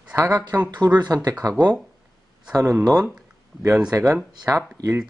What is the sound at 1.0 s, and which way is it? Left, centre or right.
Speech, right.